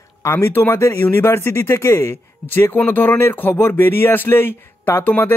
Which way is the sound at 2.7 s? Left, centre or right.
Left.